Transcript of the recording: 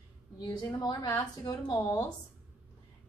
Using the molar mass to go to moles.